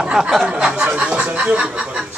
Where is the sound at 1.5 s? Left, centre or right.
Right.